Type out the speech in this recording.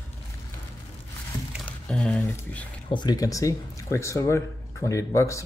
And hopefully you can see Quiksilver, 28 bucks.